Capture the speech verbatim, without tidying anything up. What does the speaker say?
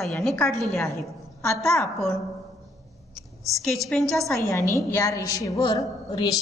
साहाय्याने काढलेले आहेत. आता आपण स्केच पेनच्या साहाय्याने या रेषेवर रेषा.